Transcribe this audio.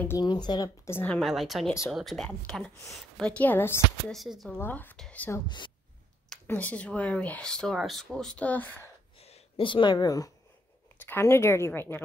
Gaming setup doesn't have my lights on yet, so it looks bad, kind of. But yeah, this is the loft. So this is where we store our school stuff. This is my room. It's kind of dirty right now.